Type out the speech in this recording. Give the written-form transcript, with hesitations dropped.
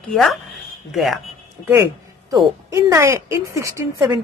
किया गया। ओके, तो इन 1670।